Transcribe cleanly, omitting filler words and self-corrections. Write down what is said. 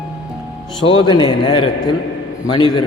சோதனை நேரத்தில் மனிதர்.